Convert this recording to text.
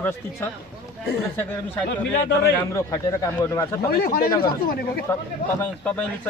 व्यवस्थित छ। सुरक्षाकर्मी साथीहरूले एकदमै राम्रो खटेर काम गर्नुभएको छ। तपाईँ चिन्तै नगर्नुहोस्। तपाईँले।